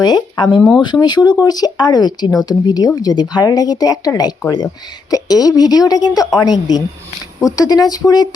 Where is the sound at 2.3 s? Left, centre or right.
Left.